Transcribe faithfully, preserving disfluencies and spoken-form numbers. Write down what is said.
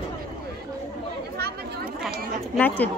ณจุด